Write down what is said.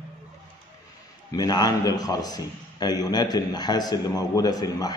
من عند الخارصين. أيونات النحاس اللي موجودة في المحلول.